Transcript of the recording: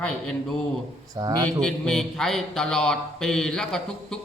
ร่เอ็นดู สาธุ มีกินมีใช้ตลอดปีและก็ทุกๆ